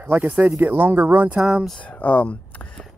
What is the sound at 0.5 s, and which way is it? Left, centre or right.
Speech, right.